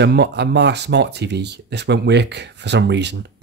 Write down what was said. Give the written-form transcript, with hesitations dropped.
On my smart TV, this won't work for some reason.